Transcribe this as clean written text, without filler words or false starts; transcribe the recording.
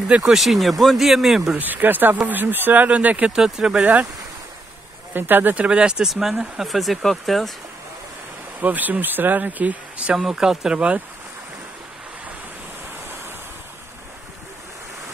Da Coxinha. Bom dia, membros. Cá está, vou-vos mostrar onde é que eu estou a trabalhar. Tenho estado a trabalhar esta semana, a fazer coquetéis. Vou-vos mostrar aqui. Isto é o meu local de trabalho.